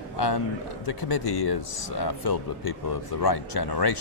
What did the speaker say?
And the committee is filled with people of the right generation.